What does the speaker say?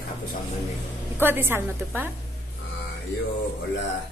खापो सम्माने। कति सालमा तुपा? यो होला।